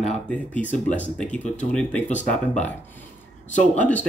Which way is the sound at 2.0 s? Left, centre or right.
Left.